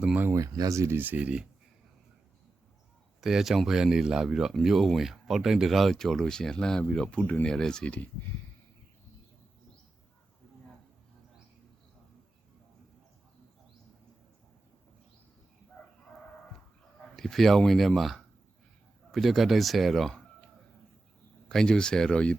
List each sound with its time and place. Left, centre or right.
0.3 s speech: right
0.9 s speech: right
3.2 s speech: centre
15.8 s crowing: left
17.2 s speech: centre
21.5 s speech: centre